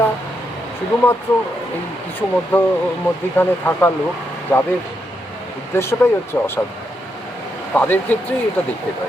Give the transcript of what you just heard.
শুধুমাত্র এই কিছু মধ্যিখানে থাকা লোক যাদের উদ্দেশ্যটাই হচ্ছে অসাধু, তাদের ক্ষেত্রেই এটা দেখতে পাই।